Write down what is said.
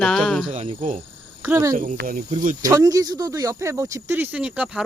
업자 공사가 아니고 그러면 업자 공사 아니고 그리고 전기 수도도 옆에 뭐 집들이 있으니까 바로.